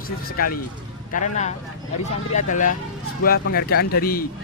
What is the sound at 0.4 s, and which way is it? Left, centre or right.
A man's voice, left.